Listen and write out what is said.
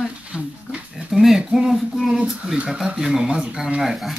えたんですか？この袋の作り方っていうのをまず考えたん。